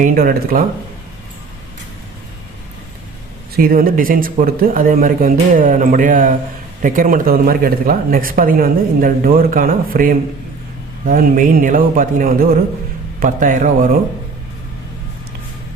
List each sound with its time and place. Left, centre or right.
0.0 s speech: right
3.5 s speech: right